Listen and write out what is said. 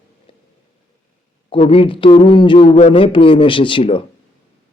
কবির তরুণ যৌবনে প্রেম এসেছিল।